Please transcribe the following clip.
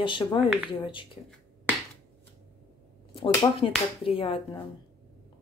Ошибаюсь, девочки. Ой, пахнет так приятно.